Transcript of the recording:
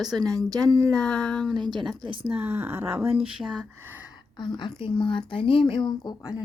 So, nandyan lang, nandyan at least na arawan siya ang aking mga tanim. Ewan ko kung ano.